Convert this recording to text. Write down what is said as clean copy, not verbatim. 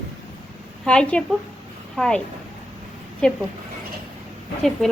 Hi చెప్పు, hi చెప్పు, చెప్పు.